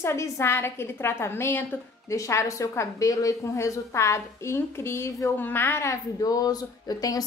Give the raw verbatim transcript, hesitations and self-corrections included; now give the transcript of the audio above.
Inicializar aquele tratamento, deixar o seu cabelo aí com um resultado incrível, maravilhoso. Eu tenho